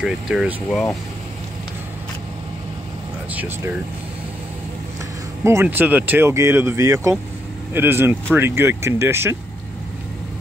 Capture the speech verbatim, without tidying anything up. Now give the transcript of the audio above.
Right there as well. That's just dirt. Moving to the tailgate of the vehicle, it is in pretty good condition.